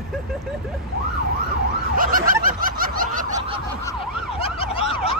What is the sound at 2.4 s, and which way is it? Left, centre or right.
Snicker, right.